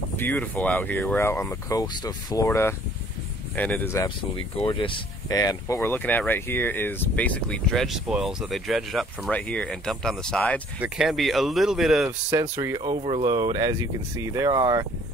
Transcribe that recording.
Beautiful out here. We're out on the coast of Florida, and it is absolutely gorgeous. And what we're looking at right here is basically dredge spoils that they dredged up from right here and dumped on the sides. There can be a little bit of sensory overload, as you can see. There are